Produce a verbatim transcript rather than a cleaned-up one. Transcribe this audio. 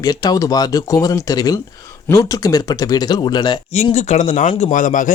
எட்டாவது வார்டு குமரன் தெருவில் நூற்றுக்கும் மேற்பட்ட வீடுகள் உள்ளன. இங்கு கடந்த நான்கு மாதமாக.